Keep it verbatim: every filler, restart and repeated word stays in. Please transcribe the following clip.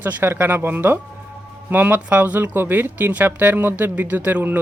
কারখানা বন্ধ। মোহাম্মদ ফাওজুল কবির, তিন সপ্তাহের মধ্যে বিদ্যুতের উন্নতি।